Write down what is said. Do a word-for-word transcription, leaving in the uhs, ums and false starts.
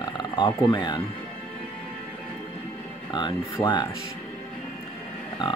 Aquaman, and Flash. Uh,